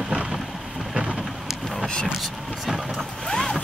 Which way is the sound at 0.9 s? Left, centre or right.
Right.